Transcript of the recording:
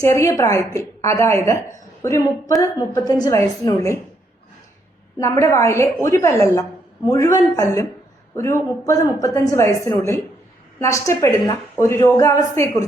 ചെറിയ പ്രായത്തിൽ, അതായത് ഒരു 30-35 വയസ്സിനുള്ളിൽ നമ്മുടെ വായിലെ ഒരു പല്ലല്ല, മുഴുവൻ പല്ലും ഒരു 30-35 വയസ്സിനുള്ളിൽ നഷ്ടപ്പെടുന്ന ഒരു രോഗാവസ്ഥയെക്കുറിച്ച്.